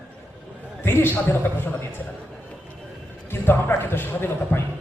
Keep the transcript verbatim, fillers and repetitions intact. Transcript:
তিনি স্বাধীনতা ঘোষণা দিয়েছিলেন, কিন্তু আমরা কিন্তু স্বাধীনতা পাইনি।